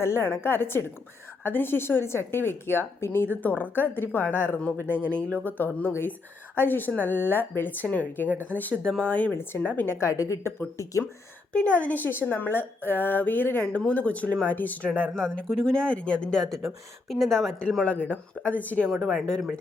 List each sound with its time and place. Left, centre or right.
0.0 s a woman's voice: left
10.1 s speech: left
11.5 s a woman's voice: centre
17.8 s a woman's voice: left
18.9 s speech: centre